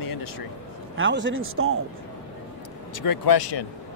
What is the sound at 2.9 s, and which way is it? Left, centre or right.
Speech, left.